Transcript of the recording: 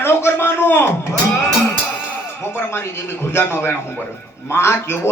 કરવાનો. હોંબર મારી દેવી ખોડિયારનો વેણ હોંબર. માં કેવો.